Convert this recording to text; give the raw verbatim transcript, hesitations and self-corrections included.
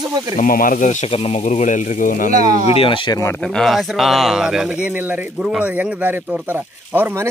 ನಮ್ಮ ಮಾರ್ಗದರ್ಶಕರು, ನಮ್ಮ ಗುರುಗಳು ಎಲ್ರಿಗೂ ನಾನು ಈ ವಿಡಿಯೋನ ಶೇರ್ ಮಾಡ್ತೇನೆ. ಆಶೀರ್ವಾದ ನಮಗೇನಿಲ್ಲ ರೀ. ಗುರುಗಳು ಹೆಂಗ್ ದಾರಿ ತೋರ್ತಾರ ಅವ್ರ ಮನೆ.